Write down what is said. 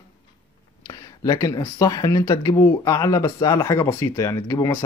لكن الصح ان انت تجيبه أعلى، بس أعلى حاجة بسيطة، يعني تجيبه مثلا.